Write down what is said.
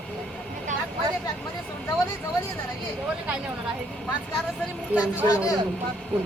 पॅकमध्ये सोड. जवळ ये, जवळ ये जरा, ये. काय नाही होणार आहे. पाच कार तरी यांची नवरी होती.